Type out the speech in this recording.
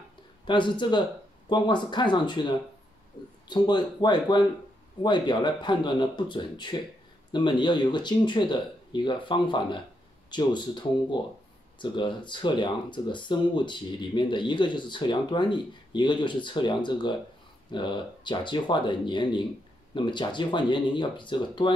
但是这个光光是看上去呢，通过外观外表来判断呢不准确。那么你要有个精确的一个方法呢，就是通过这个测量这个生物体里面的一个就是测量端粒，一个就是测量这个甲基化的年龄。那么甲基化年龄要比这个端。